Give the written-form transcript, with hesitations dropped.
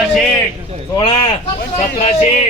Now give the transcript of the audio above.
16, 1700.